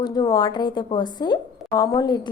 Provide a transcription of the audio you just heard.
కొంచెం వాటర్ అయితే పోసి మామూలు ఇడ్లీ.